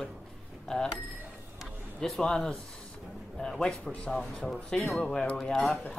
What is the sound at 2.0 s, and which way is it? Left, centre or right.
Speech, centre.